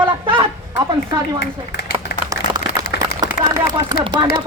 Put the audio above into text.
लागतात. आपण साधी माणसं, चांद्यापासून बांध्या.